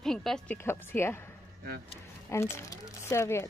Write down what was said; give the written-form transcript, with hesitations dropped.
Pink birthday cups here. Yeah. And serviettes.